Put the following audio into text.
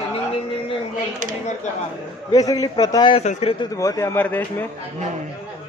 Basically प्रथा है, संस्कृति तो बहुत है हमारे देश में।